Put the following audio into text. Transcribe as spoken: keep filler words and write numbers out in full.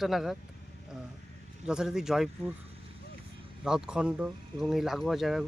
নাগাদ আহ, যথারীতি জয়পুর, রাউতখণ্ড এবং এই লাগোয়া জায়গাগুলো।